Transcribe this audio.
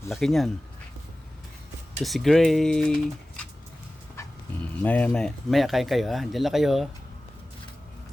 Laki niyan. Ito si Gray. Maya, maya, maya kain kayo ha. Diyan lang kayo.